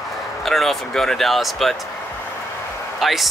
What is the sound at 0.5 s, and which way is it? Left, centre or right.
Speech, centre.